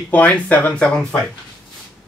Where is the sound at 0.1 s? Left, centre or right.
Centre.